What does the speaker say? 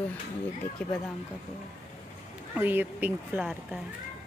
ये देखिए बादाम का पेड़ और ये पिंक फ्लावर का है।